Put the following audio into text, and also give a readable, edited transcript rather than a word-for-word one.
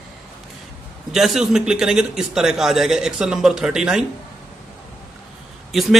जैसे उसमें क्लिक करेंगे तो इस तरह का आ जाएगा एक्सेल नंबर 39। इसमें।